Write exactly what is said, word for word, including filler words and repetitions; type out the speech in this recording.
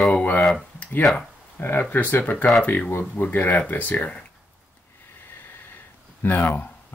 uh, yeah, after a sip of coffee, we'll, we'll get at this here. Now,